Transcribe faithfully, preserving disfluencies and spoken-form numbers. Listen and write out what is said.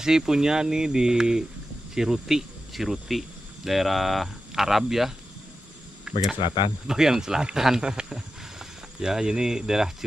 Sih punya nih di Ciruti, Ciruti daerah Arab ya, Bagian selatan. Bagian selatan. Ya, ini daerah.